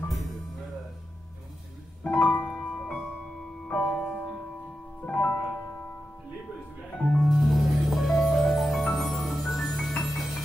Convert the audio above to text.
(no speech)